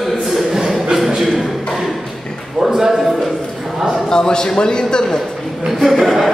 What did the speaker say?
Ама ще има ли интернет?